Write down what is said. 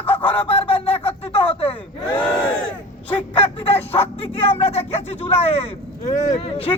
কখনো পারবেন না একত্রিত হতে। শিক্ষার্থীদের শক্তি কি আমরা দেখিয়েছি জুলাইয়ে।